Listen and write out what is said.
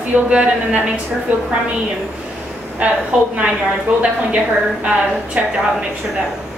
Feel good, and then that makes her feel crummy and whole 9 yards. We'll definitely get her checked out and make sure that